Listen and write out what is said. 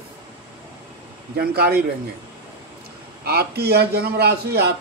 जानकारी लेंगे। आपकी यह जन्म राशि।